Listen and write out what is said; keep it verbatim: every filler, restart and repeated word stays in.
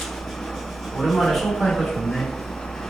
오랜만에 수업하니까 좋네.